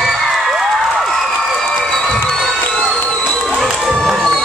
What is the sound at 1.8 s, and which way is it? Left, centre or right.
Cheering, centre.